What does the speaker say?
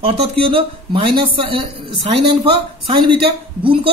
অর্থাৎ কি হলো? Minus sine alpha sine beta গুণ।